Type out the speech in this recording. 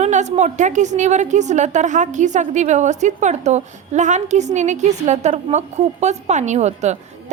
म्हणूनच मोठ्या खिसणीवर खिसलं तर हा खीस अगदी व्यवस्थित पडतो, लहान खिसणीने खिसलं तर मग खूपच पाणी होतं.